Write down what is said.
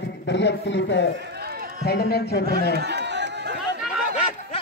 बढ़िया क्लिक है थर्डमैन क्षेत्र में।